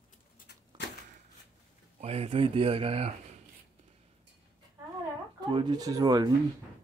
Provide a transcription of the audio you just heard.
Olha, doideira, galera. Caraca, tudo de tijolinho.